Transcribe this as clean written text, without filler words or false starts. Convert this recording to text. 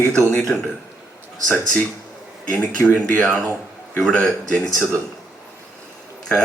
എനിക്ക് തോന്നിയിട്ടുണ്ട്, സച്ചി എനിക്ക് വേണ്ടിയാണോ ഇവിടെ ജനിച്ചതെന്ന്.